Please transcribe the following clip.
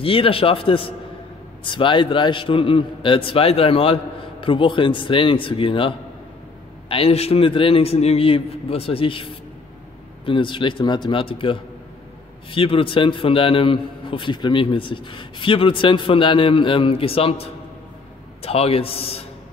Jeder schafft es, 2, 3 Stunden, 2, 3 Mal pro Woche ins Training zu gehen. Ja? Eine Stunde Training sind irgendwie, was weiß ich, bin jetzt schlechter Mathematiker, 4% von deinem, hoffentlich blamier ich mich jetzt nicht, 4% von deinem Gesamttages.